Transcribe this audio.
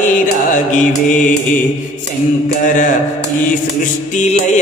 ಬೈರಾಗಿವೆ. ಶಂಕರ ಈ ಸೃಷ್ಟಿಲಯ.